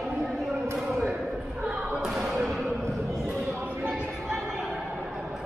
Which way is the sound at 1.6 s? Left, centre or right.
Centre.